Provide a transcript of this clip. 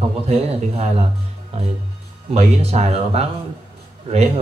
Không có thế này, thứ hai là Mỹ nó xài rồi nó bán rẻ hơn.